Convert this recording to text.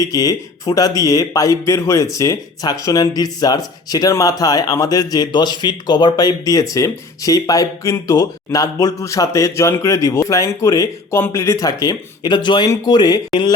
দিকে ফুটা দিয়ে পাইপ বের হয়েছে, suction and discharge, সেটার মাথায় আমাদের যে 10 fit cover pipe দিয়েছে সেই পাইপ কিন্তু নাট বল্টুর সাথে জয়েন করে দিব। ফ্লাইং করে কমপ্লিটই থাকে। এটা জয়েন করে।